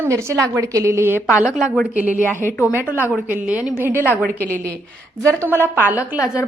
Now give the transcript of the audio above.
मिरची लागवड केलेली आहे, पालक लागवड केलेली आहे, टोमॅटो लागवड केलेली आहे आणि भेंडी लागवड केलेली आहे. जर तुम्हाला पालकला जर